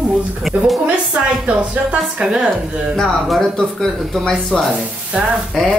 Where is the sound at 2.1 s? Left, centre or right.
Right.